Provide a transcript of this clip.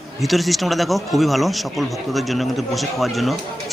ভিতরের সিস্টেমটা দেখো খুবই ভালো, সকল ভক্তদের জন্য কিন্তু বসে খাওয়ার জন্য।